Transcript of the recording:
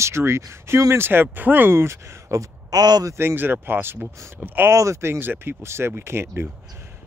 History, humans have proved of all the things that are possible, of all the things that people said we can't do.